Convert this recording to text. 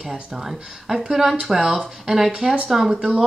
Cast on. I've put on 12, and I cast on with the